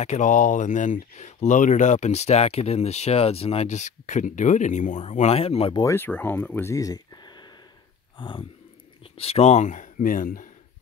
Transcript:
It all and then load it up and stack it in the sheds, and I just couldn't do it anymore. When I had my boys were home, it was easy. Strong men.